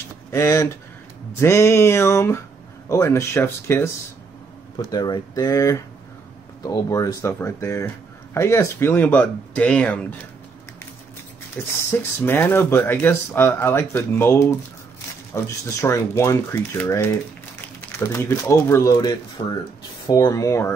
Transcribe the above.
And damn. Oh, and the Chef's Kiss. Put that right there. Put the old border stuff right there. How you guys feeling about Damned? It's 6 mana, but I guess I like the mode of just destroying one creature, right? But then you could overload it for 4 more.